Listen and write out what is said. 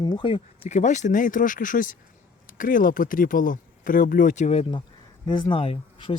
Мухою. Тільки бачите, неї трошки щось крила потріпало при обльоті видно. Не знаю. Щось.